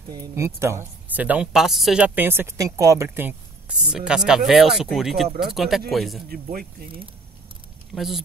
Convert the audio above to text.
Então, você dá um passo, você já pensa que tem cobra, que tem cascavel, sucuri, que tudo quanto é coisa. De boi que tem, hein? Mas os